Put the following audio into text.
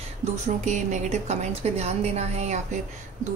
दूसरों के negative comments पे ध्यान देना है या फिर।